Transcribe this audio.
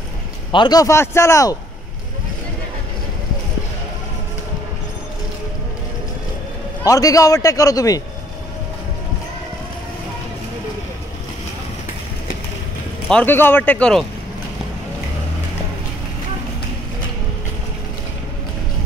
Arka fast চালাও। অর্ককে overtake করো তুমি। অর্ককে ওভারটেক করো।